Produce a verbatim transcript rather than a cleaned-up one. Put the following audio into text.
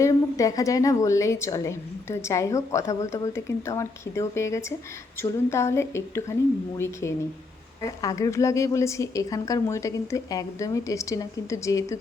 এর মুখ দেখা যায় না বললেই চলে। তো যাই হোক, কথা বলতে বলতে কিন্তু আমার খিদেও পেয়ে গেছে। চলুন তাহলে একটুখানি মুড়ি খেয়ে নিই। আর আগের ভ্লগেই বলেছি এখানকার মুড়িটা কিন্তু একদমই টেস্টি না, কিন্তু যেহেতু।